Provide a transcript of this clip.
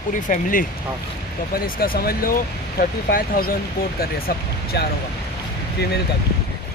पूरी फैमिली। हाँ। तो अपन इसका समझ लो 35,000 कोट कर रहे हैं सब चारों का, फीमेल का भी।